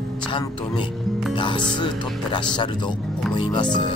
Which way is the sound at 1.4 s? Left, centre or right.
Centre.